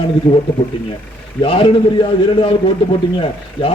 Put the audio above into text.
கருணாநிதிக்கு ஓட்டு போட்டீங்க, யாருன்னு தெரியாது ஜெயலலிதாவுக்கு ஓட்டு போட்டீங்க.